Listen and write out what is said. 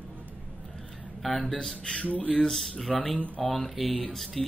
And this shoe is running on a steel